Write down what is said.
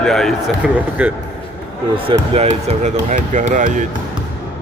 Усипляється трохи. Усипляється, вже довгенько грають.